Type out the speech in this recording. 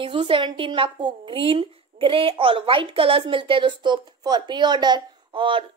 Meizu 17 में आपको green, grey और व्हाइट कलर्स मिलते हैं दोस्तों for pre order. और।